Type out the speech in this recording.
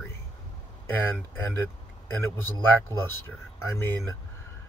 And it was lackluster. I mean,